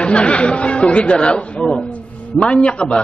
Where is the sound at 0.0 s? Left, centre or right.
Left.